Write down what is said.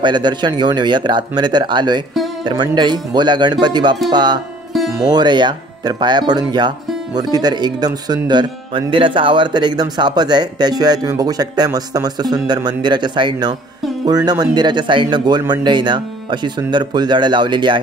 पहिला दर्शन घेऊन येऊया. तर आतमध्ये तर आलोय. तर मंडळी बोला गणपती बाप्पा मोरया. तर पाया पडून घ्या. मूर्ती तर एकदम सुंदर, मंदिराचा आवार तर एकदम साफच आहे. त्याशिवाय तुम्ही बघू शकताय मस्त मस्त सुंदर मंदिराच्या साईडनं, पूर्ण मंदिराच्या साईडनं गोल मंडळीना अशी सुंदर फुलझाडं लावलेली आहे.